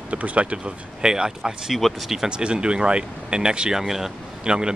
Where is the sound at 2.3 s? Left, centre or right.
Right.